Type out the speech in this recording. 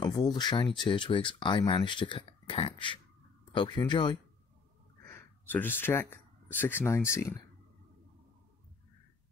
Of all the shiny Turtwigs I managed to catch. Hope you enjoy. So just check, 69 seen.